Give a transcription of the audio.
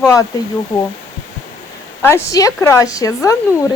Його. А ще краще занурити.